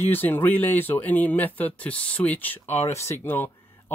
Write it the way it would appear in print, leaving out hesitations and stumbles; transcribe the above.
Using relays or any method to switch RF signal.